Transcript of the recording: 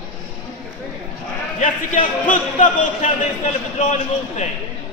Jessica, putta bort henne istället för att dra henne emot dig.